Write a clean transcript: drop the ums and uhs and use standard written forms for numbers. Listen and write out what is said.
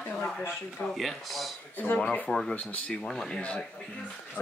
Feel like this should go. Yes. So 104 goes in C1. Let me zip.